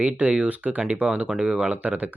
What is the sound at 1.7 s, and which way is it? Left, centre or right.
Speech, right.